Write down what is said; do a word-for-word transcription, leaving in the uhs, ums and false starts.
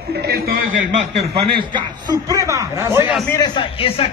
Esto es el Máster Fanesca Suprema. Gracias. Oiga, mira esa, esa.